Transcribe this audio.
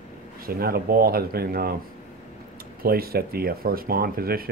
So now the ball has been placed at the first bond position.